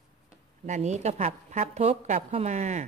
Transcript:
ด้านนี้ก็พับทบกลับเข้ามา